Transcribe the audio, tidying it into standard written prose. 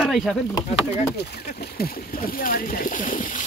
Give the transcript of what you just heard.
সাপের।